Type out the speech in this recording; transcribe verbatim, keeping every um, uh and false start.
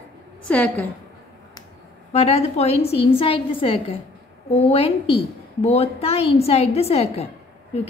Circle. What are the points inside the circle? O and P. Both are inside the circle. You